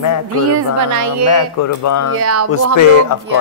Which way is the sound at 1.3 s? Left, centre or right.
Left.